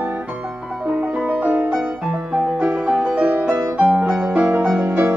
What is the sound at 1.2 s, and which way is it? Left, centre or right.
Music, right.